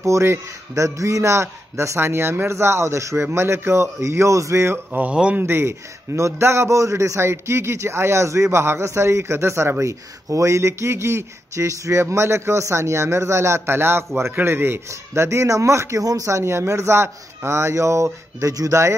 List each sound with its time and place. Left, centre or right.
0.0 s a man's voice: right
5.1 s speech: centre
5.4 s a man's voice: right